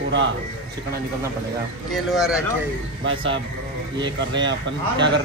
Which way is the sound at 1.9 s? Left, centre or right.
Centre.